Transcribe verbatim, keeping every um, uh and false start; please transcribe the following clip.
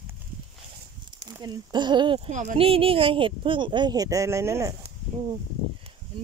มันเป็น เออ หัวมัน นี่นี่ไงเห็ดพึ่งเอ้ยเห็ดอะไรนั่นน่ะอืม